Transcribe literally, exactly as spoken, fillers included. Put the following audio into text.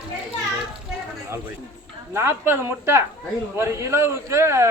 நாற்பது முட்டை ஒரு கிலோவுக்கு.